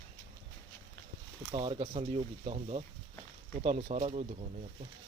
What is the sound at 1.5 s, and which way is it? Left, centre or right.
Speech, right.